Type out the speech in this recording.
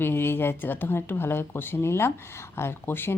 বেরিয়ে যাচ্ছে, ততক্ষণ একটু ভালোভাবে কষে নিলাম। আর কষে।